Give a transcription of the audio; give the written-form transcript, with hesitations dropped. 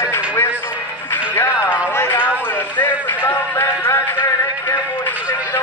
Whistle. Golly, I would have never thought that right there. That cowboy sticking.